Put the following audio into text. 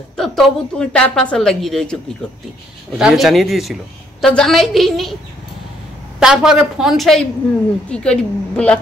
তো তবু তুমি তার পাশে লাগিয়ে রয়েছো কি করতে? রিয়া জানিয়ে দিয়েছিল? তো জানাই দিইনি। তারপরে ফোন সেই কি করি ব্লক।